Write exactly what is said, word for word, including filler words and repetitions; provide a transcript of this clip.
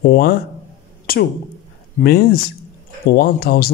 One, two means one thousand.